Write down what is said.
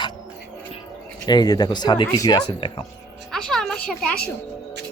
এই যে দেখো ছাদে কি কি আছে দেখাও। আসো আমার সাথে আসো।